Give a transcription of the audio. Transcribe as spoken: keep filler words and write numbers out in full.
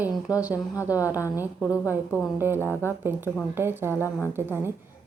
ఇంట్లో సింహద్వారాన్ని కుడివైపు ఉండేలాగా పెంచుకుంటే చాలా మంచిదని.